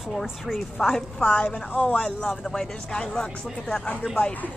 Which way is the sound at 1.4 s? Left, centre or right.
Left.